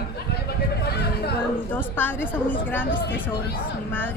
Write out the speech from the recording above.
Bueno, mis dos padres son mis grandes tesoros, mi madre.